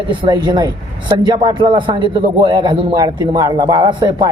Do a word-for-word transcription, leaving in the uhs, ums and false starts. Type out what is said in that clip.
विसरायची नाही. संजय पाटलाला सांगितलं तर गोळ्या घालून मारतीन, मारला. बाळासाहेब.